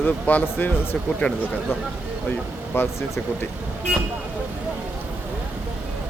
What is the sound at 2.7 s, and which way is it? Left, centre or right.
Speech, left.